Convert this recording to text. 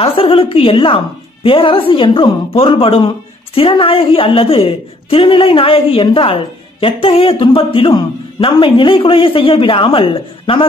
அரசர்களுக்கு எல்லாம் பேரரசு என்றும் பொருள்படும். ஸ்திரநாயகி அல்லது திருநிலை நாயகி என்றால் எத்தகைய துன்பத்திலும் நம்மை நிலைகுலைய செய்ய விடாமல் நமக்கு